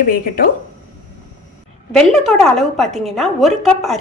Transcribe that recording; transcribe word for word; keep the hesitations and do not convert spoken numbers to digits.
வேகட்டும். வெல்லத்தோட அளவு பார்த்தீங்கன்னா ஒரு கப்.